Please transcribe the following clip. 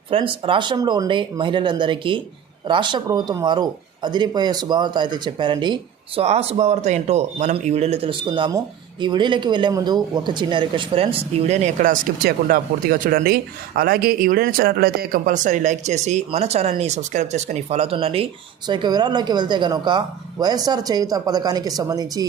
Friends, రాష్ట్రంలో ఉండే మహిళలందరికీ రాష్ట్ర ప్రభుత్వం వారు అదిరిపోయే శుభవార్త అయితే చెప్పారండి. సో ఆ శుభవార్త ఏంటో మనం ఈ వీడియోలో తెలుసుకుందాము. ఈ వీడియోలోకి వెళ్ళే ముందు ఒక చిన్న రిక్వెస్ట్ ఫ్రెండ్స్, ఈ వీడియోని ఎక్కడ స్కిప్ చేయకుండా పూర్తిగా చూడండి. అలాగే ఈ వీడియోని నచ్చినట్లయితే కంపల్సరీ లైక్ చేసి మన ఛానల్ని సబ్స్క్రైబ్ చేసుకుని ఫాలో అవుతుండండి. సో ఇక వివరాల్లోకి వెళ్తే కనుక వైఎస్ఆర్ చేయూత పథకానికి సంబంధించి.